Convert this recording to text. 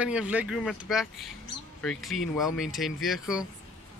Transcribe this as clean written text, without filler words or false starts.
Plenty of legroom at the back. Very clean, well-maintained vehicle.